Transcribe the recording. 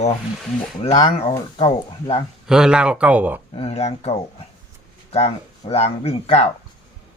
บ่ล้างเอาเก้าล้าง ฮะล่างเอาเก้าบ่ เออล้างเก้า กลางล้างวิ่งเก้า